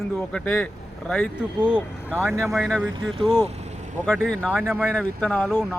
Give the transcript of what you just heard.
ఒకటే, రైతుకు నాణ్యమైన విద్యుత్తు ఒకటి, నాణ్యమైన విత్తనాలు.